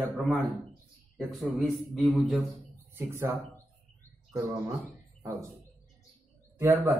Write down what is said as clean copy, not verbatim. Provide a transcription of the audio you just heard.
પ્રમાણે 120B મુજબ શિક્ષા કરવામાં આવશે. ત્યારબાદ.